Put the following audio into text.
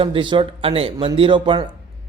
Resort અને મંદિરો પણ.